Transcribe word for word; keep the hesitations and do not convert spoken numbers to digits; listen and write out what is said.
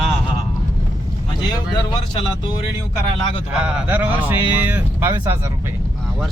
हा हा म्हणजे दर वर्षाला तो रिन्यू करायला लागतो. हा, दरवर्षी बावीस हजार रुपये. हा.